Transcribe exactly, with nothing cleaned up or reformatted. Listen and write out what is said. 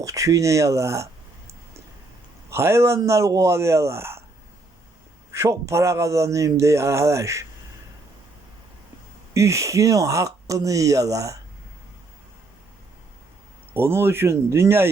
Çiğneyala. Hayvanlar kovalıyorlar. Çok para kazanayım diye arkadaş. İşçinin hakkını yiyorlar. Onun için dünya.